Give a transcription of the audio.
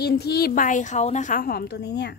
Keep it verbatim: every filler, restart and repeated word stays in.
กินที่ใบเขานะคะ หอมตัวนี้เนี่ย